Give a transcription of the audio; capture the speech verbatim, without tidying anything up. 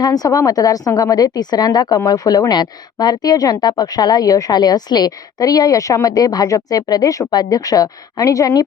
विधानसभा मतदारसंघामध्ये तिसऱ्यांदा कमळ फुलवण्यात भारतीय जनता पक्षाला यश आले असले तरी या यशामध्ये भाजपचे प्रदेश उपाध्यक्ष आणि ज्यांनी.